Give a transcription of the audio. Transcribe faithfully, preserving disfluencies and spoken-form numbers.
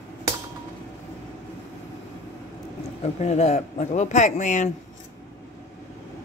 Open it up like a little Pac-Man.